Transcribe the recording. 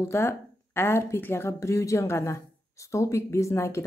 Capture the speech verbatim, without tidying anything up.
Да, әр петляға біреуден ғана столбик без накида.